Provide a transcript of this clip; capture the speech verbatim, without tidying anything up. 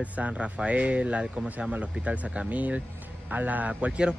San Rafael, al, ¿cómo se llama?, al Hospital Zacamil, a la cualquier